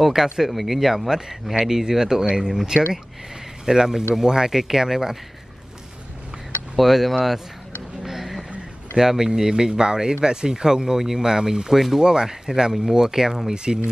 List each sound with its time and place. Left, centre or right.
0.1 s speech: centre
6.8 s speech: centre
8.0 s a sound: centre
8.9 s speech: centre